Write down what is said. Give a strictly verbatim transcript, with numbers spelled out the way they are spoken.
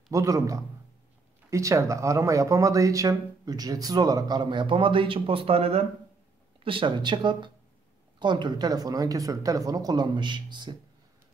Bu durumda içeride arama yapamadığı için, ücretsiz olarak arama yapamadığı için postaneden dışarı çıkıp kontörlü telefonu, ankesörlü telefonu kullanmış.